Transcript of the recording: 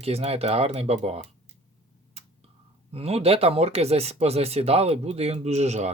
Такий, знаєте, гарний бабах. Ну, де там орки позасідали, буде їм дуже жарко.